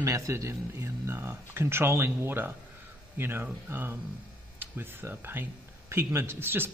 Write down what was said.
Method in controlling water, you know, with paint, pigment. It's just